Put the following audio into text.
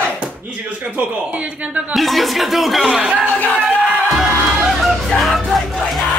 24時間投稿。 24時間投稿。 24時間投稿。じゃあ来い来いだ。